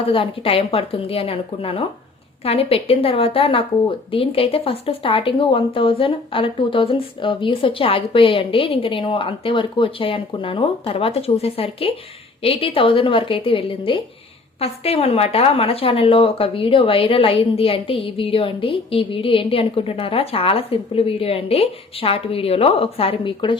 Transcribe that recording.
దానికి టైం పడుతుంది అని అనుకున్నాను. కానీ పెట్టిన తర్వాత నాకు దీనికైతే ఫస్ట్ స్టార్టింగ్ 1000 అలా 2000 వ్యూస్ వచ్చి ఆగిపోయాయండి. ఇంకా నేను అంతే వరకు వచ్చాయి అనుకున్నాను. తర్వాత చూసేసరికి 80,000 వరకు అయితే వెళ్ళింది. ఫస్ట్ టైం అనమాట మన ఛానల్లో ఒక వీడియో వైరల్ అయింది అంటే ఈ వీడియో అండి. ఈ వీడియో ఏంటి అనుకుంటున్నారా? చాలా సింపుల్ వీడియో అండి. షార్ట్ వీడియోలో ఒకసారి మీకు కూడా.